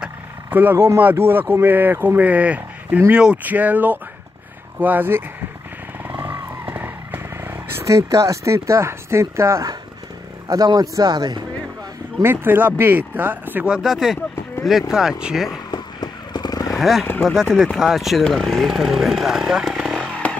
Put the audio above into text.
Con la gomma dura come il mio uccello, quasi. Stenta, stenta, stenta ad avanzare. Mentre la Beta, se guardate le tracce, guardate le tracce della Beta dove è andata.